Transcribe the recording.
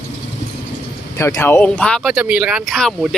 แถวแถวองค์พระก็จะมีร้านข้าวหมูแด